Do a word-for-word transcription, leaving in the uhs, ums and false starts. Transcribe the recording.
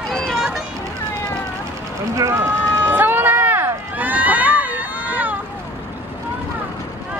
성훈아!